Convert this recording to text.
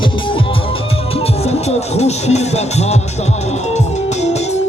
যত খুশি ব্যথা দাও।